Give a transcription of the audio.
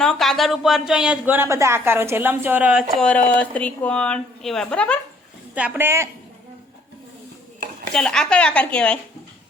કાગળ ઉપર જો અહીંયા ઘણા બધા આકારો છે, લંબચોરસ, ચોરસ, ત્રિકોણ એવા, બરાબર? તો આપણે ચલો, આ કયો આકાર કહેવાય?